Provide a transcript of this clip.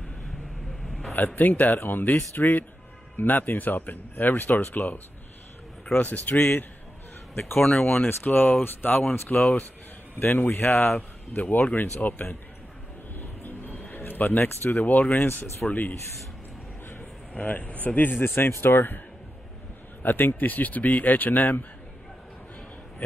I think that on this street, nothing's open. Every store is closed. Across the street, the corner one is closed, that one's closed. Then we have the Walgreens open. But next to the Walgreens is for lease. All right, so this is the same store. I think this used to be H&M.